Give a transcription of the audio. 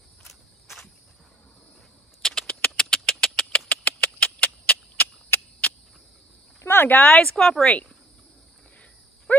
Come on, guys, cooperate.